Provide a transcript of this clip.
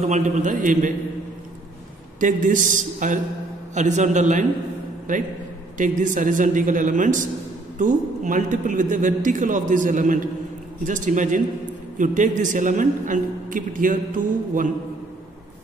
To multiple the A. Take this horizontal line, right? Take these horizontal elements to multiple with the vertical of this element. Just imagine you take this element and keep it here 2 1.